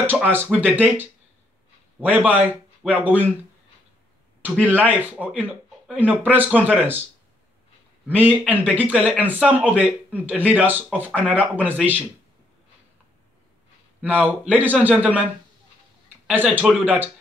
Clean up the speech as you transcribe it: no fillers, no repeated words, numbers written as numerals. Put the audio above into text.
To us with the date whereby we are going to be live or in a press conference, me and Bheki Cele and some of the leaders of another organization. Now, ladies and gentlemen, as I told you that